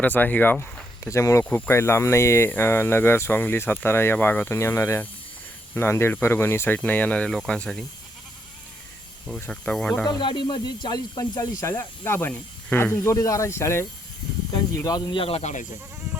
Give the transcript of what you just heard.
आहे गाव, त्याच्यामुळं खूप काही लांब नाही आहे. नगर, सांगली, सातारा या भागातून येणाऱ्या, नांदेड, परभणी साईडनं येणाऱ्या लोकांसाठी बघू शकता गोंडा. टोटल गाडीमध्ये 40-45 शाळ्या गाभण आहे. अजून जोडीदाराची शाळा आहे, त्यांची हिडो अजून वेगळा काढायचा आहे.